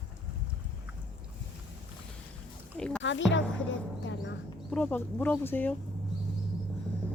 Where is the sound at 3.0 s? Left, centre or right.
Left.